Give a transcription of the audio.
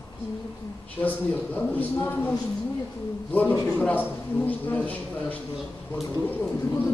Нету. Сейчас нет, да? То есть Не знаю, может, будет. Ну, это прекрасно, потому что я считаю, что больше нужен.